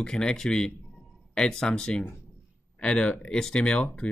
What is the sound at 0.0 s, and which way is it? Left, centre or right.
Speech, centre.